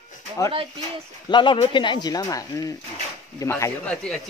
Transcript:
Lauj rau lub phiab no ib ntsis lawm mas, yus mam hais.